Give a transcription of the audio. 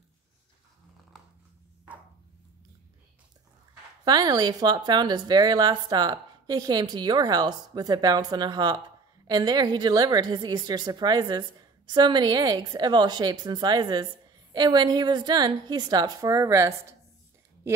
Finally, Flop found his very last stop. He came to your house with a bounce and a hop. And there he delivered his Easter surprises, so many eggs of all shapes and sizes. And when he was done, he stopped for a rest.